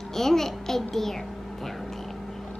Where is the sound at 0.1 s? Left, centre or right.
Centre.